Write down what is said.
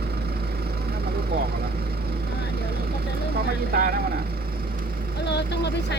นั่นมันลูกกอกเหรอ เดี๋ยวเราก็จะเริ่ม เขาไม่ยินตานะมันอ่ะ เราต้องเอาไปใช้